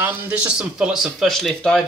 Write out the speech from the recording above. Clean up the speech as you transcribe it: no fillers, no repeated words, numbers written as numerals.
There's just some fillets of fish left over.